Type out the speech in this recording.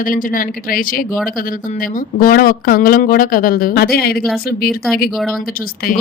కదిలించడానికి try చేయి, గోడ కదులుతుందేమో. గోడ ఒక్క అంగుళం కూడా కదలదు. అదే 5 గ్లాసులు బీర్ తాగి గోడ వంక చూస్తే.